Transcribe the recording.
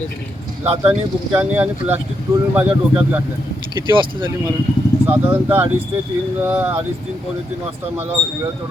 लातानी, बुक्क्यांनी आणि plastic tool माझ्या डोक्यात घातलं. किती वाजता झाली मरण? साधारणतः 2:30 ते 3, 2:30, 2:45 वाजता मला वेळ.